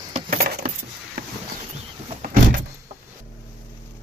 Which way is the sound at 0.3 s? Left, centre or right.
Right.